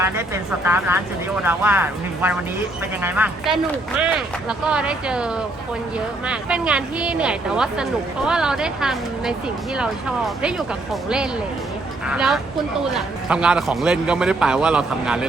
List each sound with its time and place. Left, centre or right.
0.0 s a man's voice: centre
12.0 s a man's voice: centre